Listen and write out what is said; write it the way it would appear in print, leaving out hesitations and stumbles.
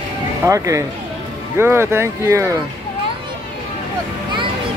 Okay. Good, thank you.